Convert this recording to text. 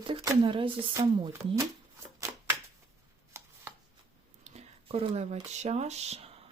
Тих, хто наразі самотній. Королева чаш.